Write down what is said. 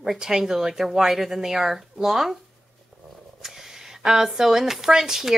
rectangular, like they're wider than they are long. So in the front here,